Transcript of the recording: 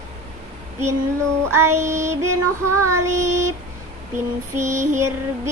Bin Lu'ay bin Ghalib bin Fihr.